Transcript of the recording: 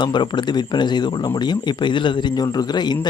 விளம்பரப்படுத்தி விற்பனை செய்து கொள்ள முடியும். இப்போ இதில் தெரிஞ்சொன்றிருக்கிற இந்த